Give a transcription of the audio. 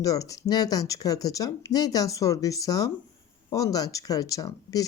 4. Nereden çıkartacağım? Neyden sorduysam ondan çıkaracağım. 1.